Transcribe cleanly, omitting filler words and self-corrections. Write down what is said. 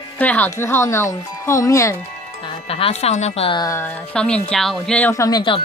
对好之后呢，我们后面把它上那个双面胶，我觉得用双面胶。